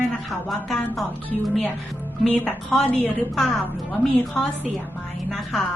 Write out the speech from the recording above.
นะคะว่าการต่อคิวเนี่ยมีแต่ข้อดีหรือเปล่าหรือว่ามีข้อเสียไหมนะคะ